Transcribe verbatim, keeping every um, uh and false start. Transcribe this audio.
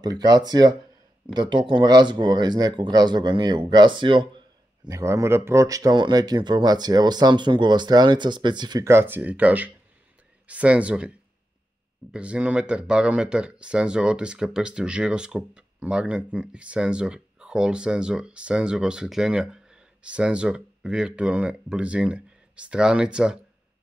Aplikacija, da tokom razgovora iz nekog razloga nije ugasio, nego ajmo da pročitamo neke informacije. Evo Samsungova stranica specifikacije i kaže: senzori, brzinometar, barometar, senzor otiska prstiju, žiroskop, magnetni senzor, hall senzor, senzor osvetljenja, senzor virtualne blizine. Stranica.